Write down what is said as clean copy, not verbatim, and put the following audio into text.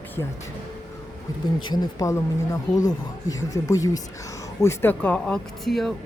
5. Хоч би нічого не впало мені на голову, я вже боюсь. Ось така акція.